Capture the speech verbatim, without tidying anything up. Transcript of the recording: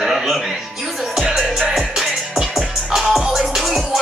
I love it. You's a I always knew you.